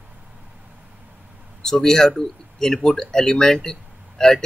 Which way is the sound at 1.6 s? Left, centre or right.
Centre.